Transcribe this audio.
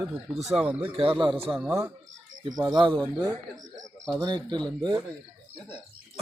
இப்போ புதுசாக வந்து கேரளா அரசாங்கம் இப்போ அதாவது வந்து 18லேருந்து.